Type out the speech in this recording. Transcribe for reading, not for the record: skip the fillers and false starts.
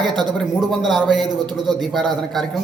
అలాగే తదుపరి 365 ఒత్తులతో దీపారాధన కార్యక్రమం.